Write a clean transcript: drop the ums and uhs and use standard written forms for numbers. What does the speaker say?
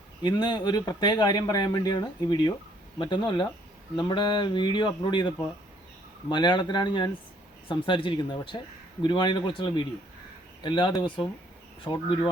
ഇന്ന് ഒരു പ്രത്യേക കാര്യം പറയാൻ വേണ്ടിയാണ് ഈ വീഡിയോ. മറ്റൊന്നുമല്ല, നമ്മുടെ വീഡിയോ അപ്ലോഡ് ചെയ്തപ്പോൾ മലയാളത്തിലാണ് ഞാൻ സംസാരിച്ചിരിക്കുന്നത്. പക്ഷേ ഗുരുവാണിനെ കുറിച്ചുള്ള വീഡിയോ എല്ലാ ദിവസവും ഷോർട്ട്.